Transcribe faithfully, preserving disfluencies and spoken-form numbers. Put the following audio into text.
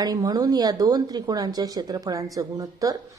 आणि म्हणून या दोन त्रिकोणांच्या क्षेत्रफळांचं गुणोत्तर.